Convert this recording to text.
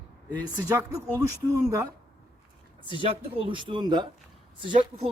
Sıcaklık oluştuğunda.